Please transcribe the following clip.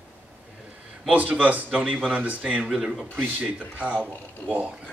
Most of us don't even understand, really appreciate the power of water.